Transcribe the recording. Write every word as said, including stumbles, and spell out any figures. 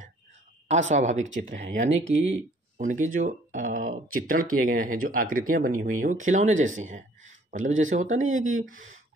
अस्वाभाविक चित्र हैं, यानी कि उनके जो चित्रण किए गए हैं, जो आकृतियां बनी हुई हैं, वो खिलौने जैसी हैं। मतलब जैसे होता नहीं है कि।